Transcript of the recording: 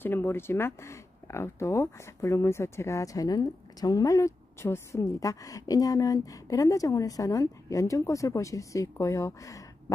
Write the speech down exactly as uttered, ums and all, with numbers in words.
모르지만 어, 또 블루문 소채가 저는 정말로 좋습니다. 왜냐하면 베란다 정원에서는 연중꽃을 보실 수 있고요.